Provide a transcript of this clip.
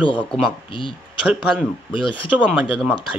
갖고 막 이 철판 뭐 이거 수저만 만져도 막.